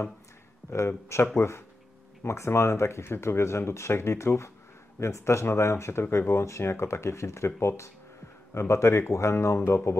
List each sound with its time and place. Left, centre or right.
0.8 s speech: left